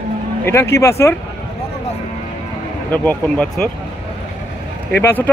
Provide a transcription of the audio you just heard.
এটার কি বাছুর? এটা বকন বাছুর। এই বাছুরটা।